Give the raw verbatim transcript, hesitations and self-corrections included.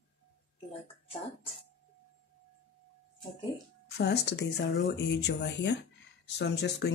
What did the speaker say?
like that. Okay, first there's a raw edge over here, so I'm just going